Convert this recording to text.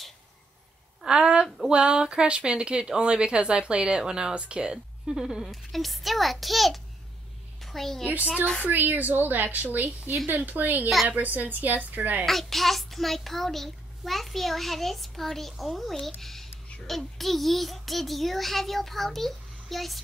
Well, Crash Bandicoot only because I played it when I was a kid. I'm still a kid playing it. You're still 3 years old, actually. You've been playing it ever since yesterday. I passed my party. Raphael had his party only. Sure. And did you have your party? Your